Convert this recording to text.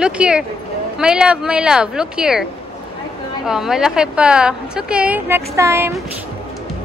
Look here. My love, my love. Look here. Oh, malaki pa. It's okay. Next time.